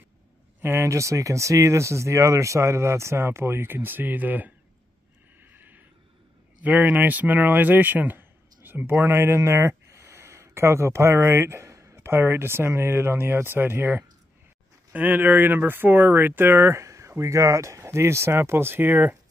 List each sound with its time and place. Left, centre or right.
0.6 s speech: right
5.4 s a sound: right
6.6 s speech: right
14.9 s speech: right